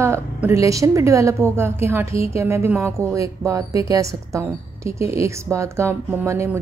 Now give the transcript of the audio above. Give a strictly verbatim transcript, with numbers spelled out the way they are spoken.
Relation भी develop होगा कि हाँ ठीक है, मैं भी माँ को एक बात पे कह सकता हूँ, ठीक है, इस बात का मम्मा ने।